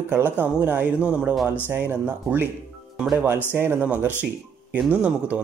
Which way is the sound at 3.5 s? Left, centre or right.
Right.